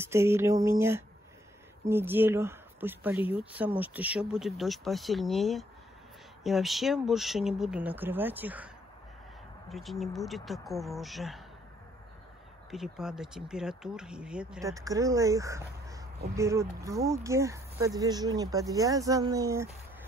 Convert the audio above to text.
Выставили у меня неделю. Пусть польются, может, еще будет дождь посильнее. И вообще больше не буду накрывать их. Вроде не будет такого уже перепада температур и ветра. Вот открыла их. Уберу дуги, подвяжу неподвязанные.